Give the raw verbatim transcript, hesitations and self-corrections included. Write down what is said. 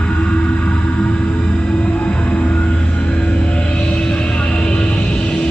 (no speech)